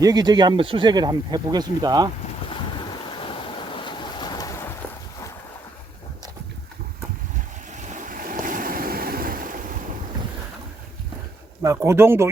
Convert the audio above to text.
여기저기 한번 수색을 한번 해보겠습니다. 고동도.